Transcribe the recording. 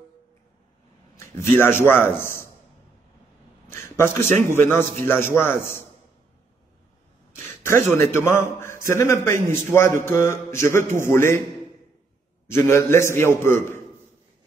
villageoise. Parce que c'est une gouvernance villageoise. Très honnêtement, ce n'est même pas une histoire de que je veux tout voler, je ne laisse rien au peuple.